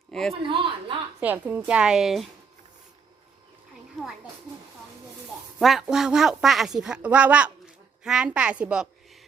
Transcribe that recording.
เออ มันฮ้อนเนาะ แซ่บถึงใจ หอนหอนได้กินของเย็นแหละ ว้าวว้าวว้าวป้าสิพะว้าวว้าวหานป้าสิบอก